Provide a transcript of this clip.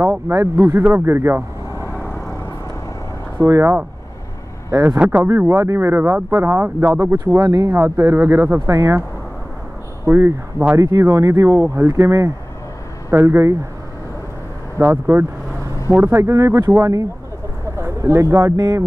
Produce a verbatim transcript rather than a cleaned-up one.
मैं दूसरी तरफ गिर गया। सो या ऐसा कभी हुआ नहीं मेरे साथ, पर हाँ ज़्यादा कुछ हुआ नहीं, हाथ पैर वगैरह सब सही है। कोई भारी चीज़ होनी थी वो हल्के में टल गई, that's good. Motorcycle में कुछ हुआ नहीं, लेग गार्ड ने।